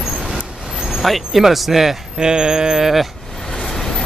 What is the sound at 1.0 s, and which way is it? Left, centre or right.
Speech, centre.